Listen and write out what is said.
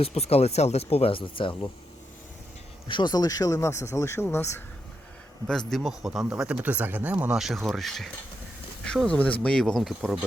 Спускали цеглу, десь повезли цеглу. І що залишили нас? Залишили нас без димоходу. А ну, давайте ми тут заглянемо наше горище. Що вони з моєї вагонки поробили?